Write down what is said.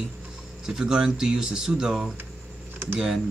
So if you're going to use the sudo, again,